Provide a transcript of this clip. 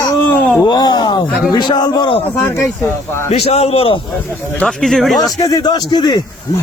Wow, বিশাল বড়, বিশাল বড়। 10 KG, 10 KG, 10 KG.